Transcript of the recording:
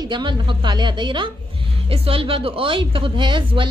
جمل، نحط عليها دايرة. السؤال اللي بعده I بتاخد has ولا.